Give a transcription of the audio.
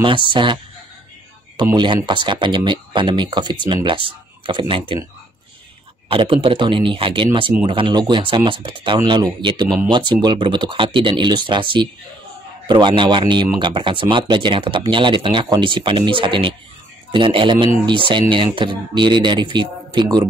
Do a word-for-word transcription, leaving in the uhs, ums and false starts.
Masa pemulihan pasca pandemi, pandemi COVID sembilan belas, COVID sembilan belas. Adapun pada tahun ini, H G N masih menggunakan logo yang sama seperti tahun lalu, yaitu memuat simbol berbentuk hati dan ilustrasi berwarna-warni menggambarkan semangat belajar yang tetap menyala di tengah kondisi pandemi saat ini. Dengan elemen desain yang terdiri dari figur.